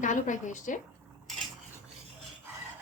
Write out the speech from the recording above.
ডালও প্রায় হয়ে এসছে।